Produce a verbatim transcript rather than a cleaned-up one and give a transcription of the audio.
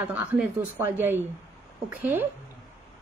ទាំងអស់គ្នាទទួលស្គាល់យាយ OK។